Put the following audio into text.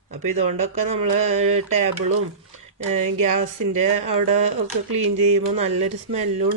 അപ്പോൾ ഇതുകൊണ്ടൊക്കെ നമ്മൾ ടേബിളും ഗ്യാസിന്റെ അവിടെ ഒക്കെ ക്ലീൻ ചെയ്യുമ്പോൾ നല്ലൊരു സ്മെല്ലും.